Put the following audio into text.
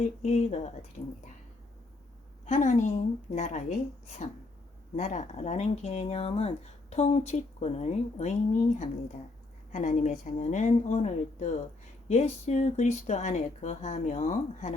읽어드립니다. 하나님 나라의 삶. 나라라는 개념은 통치권을 의미합니다. 하나님의 자녀는 오늘도 예수 그리스도 안에 거하며.